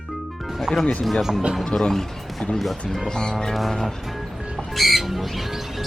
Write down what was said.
아, 이런 게 신기하던데, 뭐 저런 비둘기 같은 거. 아, 뭐지?